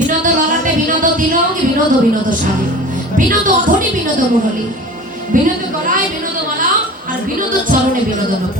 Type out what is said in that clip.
বিনোদ ললাটে বিনোদ তিলক, বিনোদ বিনোদ শাড়ি, বিনোদ অধরি বিনোদ মুরলী, বিনোদ গলায় বিনোদ মালা, আর বিনোদ চরণে বিনোদ।